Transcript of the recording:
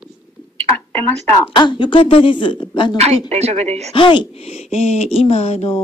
あ、出ました。あ、よかったです。はい、大丈夫です。はい。今、